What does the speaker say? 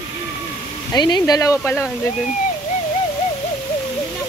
Ayun na yung dalawa pala. Andun dun.